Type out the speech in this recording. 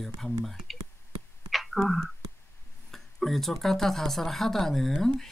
반말. 알겠죠? Kata dasar 하다는.